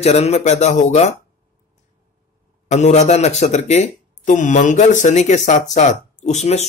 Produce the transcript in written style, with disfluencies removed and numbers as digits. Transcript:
चरण में पैदा होगा अनुराधा नक्षत्र के, तो मंगल शनि के साथ साथ उसमें।